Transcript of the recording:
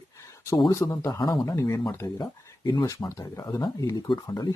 So ಉಳಿಸಿದಂಥ ಹಣವನ್ನು ನೀವೇನು ಮಾಡ್ತಾ ಇದ್ದೀರಾ? ಇನ್ವೆಸ್ಟ್ ಮಾಡ್ತಾ ಇದ್ದೀರಾ. ಅದನ್ನ ಈ ಲಿಕ್ವಿಡ್ ಫಂಡಲ್ಲಿ.